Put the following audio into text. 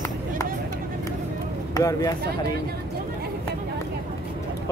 Luar biasa hari ini.